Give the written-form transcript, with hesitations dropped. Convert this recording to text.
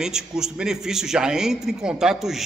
Custo-benefício, já entre em contato.